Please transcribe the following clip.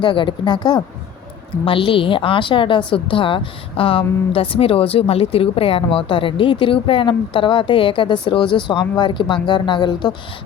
గడిపినాక మళ్ళీ ఆషాఢ శుద్ధ దశమి రోజు మళ్ళీ తిరుగు ప్రయాణం అవుతారండి. ఈ తిరుగు ప్రయాణం తర్వాత ఏకాదశి రోజు స్వామివారికి బంగారు నగలతో